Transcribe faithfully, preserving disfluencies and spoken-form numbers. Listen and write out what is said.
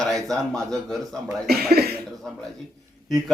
करायचा आणि माझं घर सांभाळायचं, माझी मेंढरं सांभाळायची ही.